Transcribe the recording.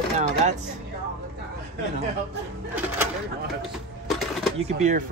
Now that's, you know, you could be here for.